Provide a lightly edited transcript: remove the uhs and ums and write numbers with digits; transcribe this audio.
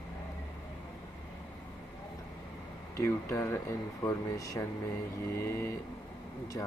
Twitter information में ये।